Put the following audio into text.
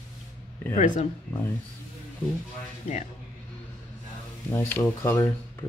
Yeah, prism. Nice. Cool. Yeah. Nice little color.